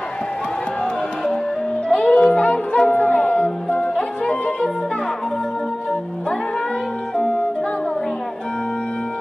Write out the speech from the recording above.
Ladies and gentlemen, get your tickets fast. What a ride, Momoland.